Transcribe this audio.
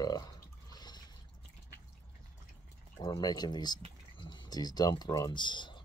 We're making these dump runs.